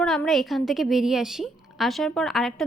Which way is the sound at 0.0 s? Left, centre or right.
Centre.